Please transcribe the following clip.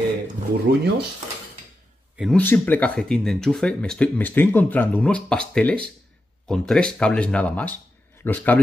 Burruños. En un simple cajetín de enchufe me estoy encontrando unos pasteles con tres cables nada más. Los cables.